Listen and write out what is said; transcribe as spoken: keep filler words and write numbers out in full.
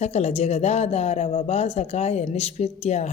సకల జగదాధార వభాసకాయ నిష్పృత్య.